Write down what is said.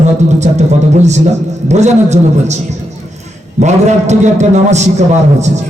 হয়তো দু চারটে কথা বলেছিলাম, বোঝানোর জন্য বলছি। মগরাহাট থেকে একটা নামাজ শিক্ষা বার হচ্ছে।